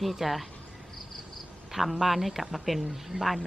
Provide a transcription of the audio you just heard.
ที่จะ ทำบ้านให้กลับมาเป็นบ้าน